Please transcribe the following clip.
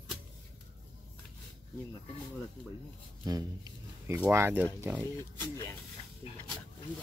Nhưng mà cái mưa là cũng bị. Ừ. Thì qua được cho. Cái vàng.